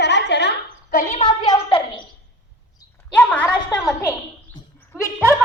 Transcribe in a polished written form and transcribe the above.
चराचरम कलिमाफी अवतरली. या महाराष्ट्रामध्ये विठ्ठल.